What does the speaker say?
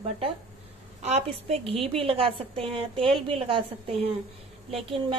Butter. आप इस पे घी भी लगा सकते हैं, तेल भी लगा सकते हैं, लेकिन मैं